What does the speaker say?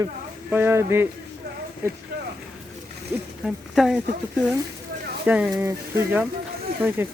Bayağı bir tanesi tutuyorum. Yani tutacağım. Neyse.